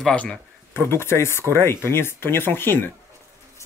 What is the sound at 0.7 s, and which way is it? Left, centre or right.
Speech, left.